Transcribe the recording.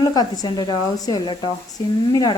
കത്തിച്ചേണ്ട ഒരു ആവശ്യമില്ല കേട്ടോ. സിമ്മിലട.